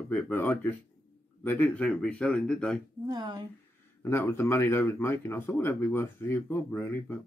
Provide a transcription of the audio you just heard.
A bit, but they didn't seem to be selling, did they? No. And that was the money they was making. I thought that'd be worth a few bob, really, but.